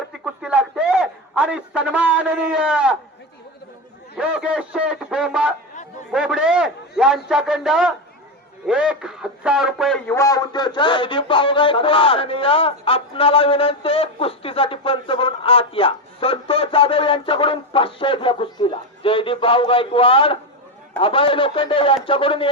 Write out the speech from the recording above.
कुस्ती लागते आणि सन्माननीय योगेश शेठ बोबडे यांच्याकडनं 1000 रुपये युवा उद्योजक जयदीप भाऊ गायकवाड, सन्माननीय आपणाला विनंती आहे, कुस्तीसाठी पंच म्हणून आत या. संतोष जाधव यांच्याकडून 500 आहेत या कुस्तीला. जयदीप भाऊ गायकवाड. अभय लोखंडे यांच्याकडून.